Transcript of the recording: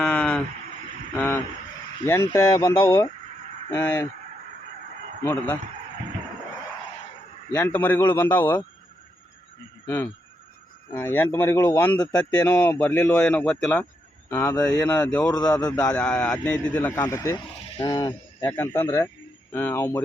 ಎಂಟು ಬಂದಾವು. ನೋಡ್ರಲ್ಲ, ಎಂಟು ಮರಿಗಳು ಬಂದಾವು. ಎಂಟು ಮರಿಗಳು, ಒಂದು ತತ್ತಿ ಏನೋ ಬರಲಿಲ್ಲೋ ಏನೋ ಗೊತ್ತಿಲ್ಲ. ಅದು ಏನೋ ದೇವ್ರದ್ದು ಅದು ಆಜ್ಞೆ ಇದ್ದಿದ್ದಿಲ್ಲ ಕಾಣ್ತೈತಿ. ಯಾಕಂತಂದ್ರೆ ಅವು ಮರಿ.